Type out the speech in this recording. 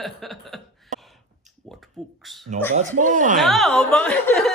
What books? No, that's mine. No, but...